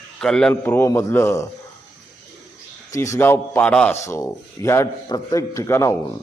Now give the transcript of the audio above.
कल्याण पूर्वमधलं तिसगाव पाडा असो, ह्या प्रत्येक ठिकाणाहून.